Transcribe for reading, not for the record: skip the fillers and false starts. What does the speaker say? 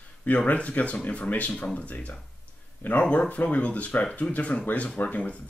We are ready to get some information from the data. In our workflow, we will describe two different ways of working with the